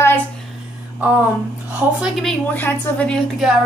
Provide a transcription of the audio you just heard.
Guys, hopefully I can make more kinds of videos because I